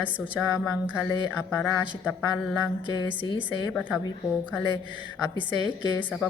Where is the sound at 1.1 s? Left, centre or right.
Centre.